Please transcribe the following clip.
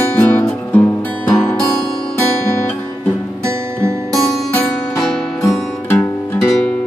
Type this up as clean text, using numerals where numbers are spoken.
(no speech)